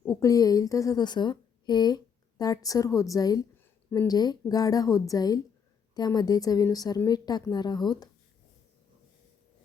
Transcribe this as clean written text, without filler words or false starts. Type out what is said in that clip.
उकळी येईल तसं तसं हे दाटसर होत जाईल, म्हणजे गाढा होत जाईल. त्यामध्ये चवीनुसार मीठ टाकणार आहोत.